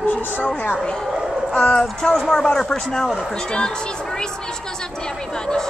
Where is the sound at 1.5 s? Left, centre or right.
Left.